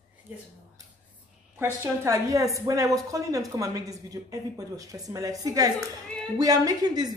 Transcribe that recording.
Yes or no? Question tag. Yes, when I was calling them to come and make this video, everybody was stressing my life. See, guys, we are making this.